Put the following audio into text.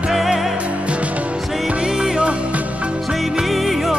Te. Sei mio, sei mio.